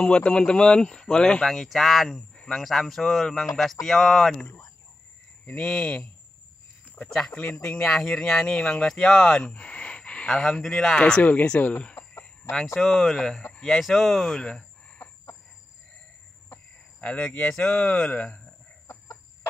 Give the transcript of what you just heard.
Buat teman-teman, boleh. Bang Ican, Mang Samsul, Mang Bastion. Ini pecah kelinting nih akhirnya nih Mang Bastion. Alhamdulillah. Kesul, kesul. Mang Sul, Kiai Sul. Halo Kiai Sul.